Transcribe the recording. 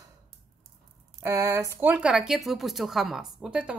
Сколько ракет выпустил Хамас? Вот это.